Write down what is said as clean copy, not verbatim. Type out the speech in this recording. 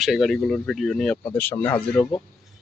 সেই গাড়িগুলোর ভিডিও নিয়ে আপনাদের সামনে হাজির হব।